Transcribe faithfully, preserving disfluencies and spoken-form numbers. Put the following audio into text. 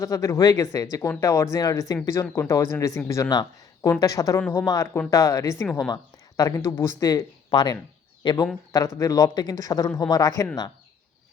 তাদের হয়ে গেছে যে কোনটা original racing pigeon, কোনটা original racing pigeon না, কোনটা সাধারণ হোমা আর কোনটা রেসিং হোমা, তারা কিন্তু বুঝতে পারেন এবং তারা তাদের লফটে কিন্তু সাধারণ হোমা রাখেন না।